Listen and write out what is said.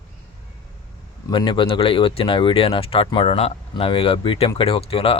ಬನ್ನಿ ಬಂಧುಗಳೇ, ಇವತ್ತಿನ ವಿಡಿಯೋನ ಸ್ಟಾರ್ಟ್ ಮಾಡೋಣ. ನಾವೀಗ BTM ಕಡೆ ಹೋಗ್ತೀವಲ್ಲ.